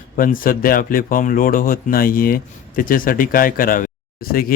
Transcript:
पण सध्या आपले फॉर्म लोड होत नाही आहे, त्याच्यासाठी काय करावे? जसे की